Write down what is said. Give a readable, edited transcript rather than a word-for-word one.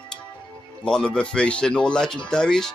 One of the three Sinnoh legendaries.